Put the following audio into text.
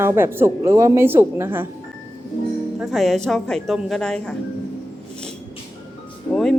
เอาแบบสุกหรือว่าไม่สุกนะคะ ถ้าใครชอบไข่ต้มก็ได้ค่ะ โอ้ย